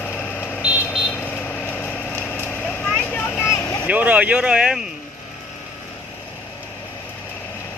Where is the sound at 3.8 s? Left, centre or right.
Right.